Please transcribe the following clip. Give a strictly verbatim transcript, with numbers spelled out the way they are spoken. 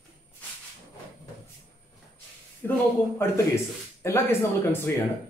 ഇത് നോക്കൂ, അടുത്ത കേസ്. എല്ലാ കേസും നമ്മൾ കൺസിഡർ ചെയ്യാണ്.